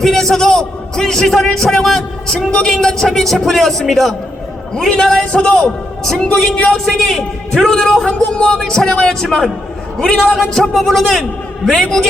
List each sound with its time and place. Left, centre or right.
0.0 s a man's voice: centre
5.5 s a man's voice: centre
8.4 s speech: left
8.6 s a man's voice: centre
10.2 s a man's voice: centre